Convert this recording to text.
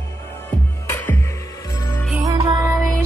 He ain't tryna be.